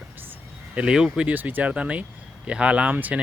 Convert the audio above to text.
એટલે એવું કોઈ દિવસ વિચારતા નહીં કે હાલ આમ છે ને.